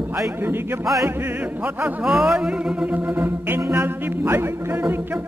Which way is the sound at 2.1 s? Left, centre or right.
Centre.